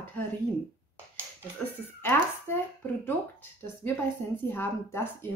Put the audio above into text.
Batterien. Das ist das erste Produkt, das wir bei Scentsy haben, das ihr